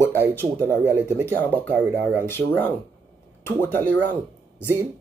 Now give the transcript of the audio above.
But I truth and a reality, me can't back her with her wrong. She wrong. Totally wrong. Zin?